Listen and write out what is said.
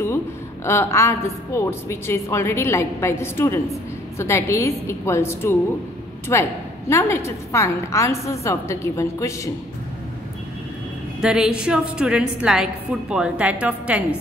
Are the sports which is already liked by the students. So that is equals to 12. Now let us find answers of the given question. The ratio of students like football that of tennis.